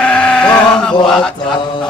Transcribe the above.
Bambwata.